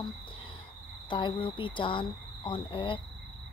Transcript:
Thy will be done on earth.